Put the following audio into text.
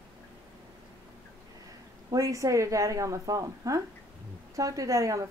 What do you say to Daddy on the phone, huh? Talk to Daddy on the